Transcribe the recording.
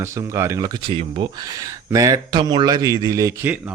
ബിസിനസ്സും കാര്യങ്ങളൊക്കെ ചെയ്യുമ്പോൾ നേട്ടമുള്ള രീതിയിലേക്ക്.